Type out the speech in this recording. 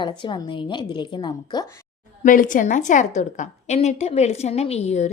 തിളച്ച് വന്നു കഴിഞ്ഞാൽ ഇതിലേക്ക് നമുക്ക് വെളിച്ചെണ്ണ ചേർത്ത് കൊടുക്കാം. എന്നിട്ട് വെളിച്ചെണ്ണ ഈ ഒരു